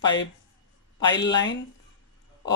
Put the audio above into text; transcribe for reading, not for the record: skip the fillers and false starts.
pile line.